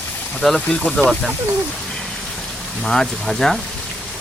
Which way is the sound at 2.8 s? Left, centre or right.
Centre.